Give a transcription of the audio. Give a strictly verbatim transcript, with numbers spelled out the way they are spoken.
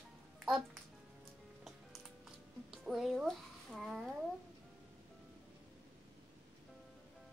A blue house.